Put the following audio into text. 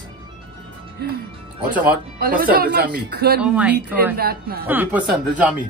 Watch out, percentage of meat. Good meat in that now. What the percentage of meat?